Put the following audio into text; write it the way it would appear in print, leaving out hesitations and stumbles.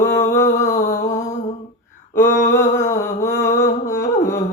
ও।